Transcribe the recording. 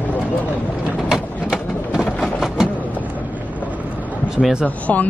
什么颜色？黄。